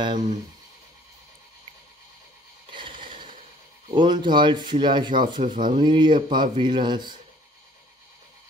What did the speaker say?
Und halt vielleicht auch für Familie ein paar Villas.